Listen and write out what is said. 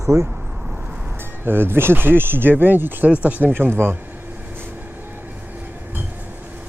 Chuj. 239 i 472.